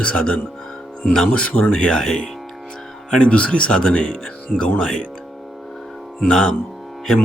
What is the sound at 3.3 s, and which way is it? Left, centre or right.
Speech, left.